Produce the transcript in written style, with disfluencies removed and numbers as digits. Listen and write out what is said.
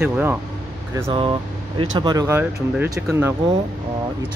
고요. 그래서 1차 발효가 좀 더 일찍 끝나고 2차